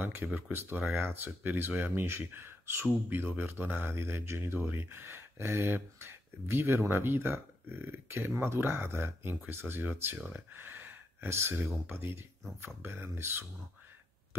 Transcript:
Anche per questo ragazzo e per i suoi amici subito perdonati dai genitori, vivere una vita che è maturata in questa situazione. Essere compatiti non fa bene a nessuno.